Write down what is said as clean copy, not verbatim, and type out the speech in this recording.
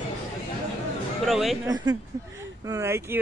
Provecho. Aquí.